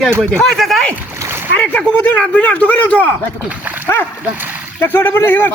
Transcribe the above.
ওই দাদাই, আরেকটা কুমু দিও না, বিনষ্ট করে তো। হ্যাঁ, দেখছো, ওটা বলে।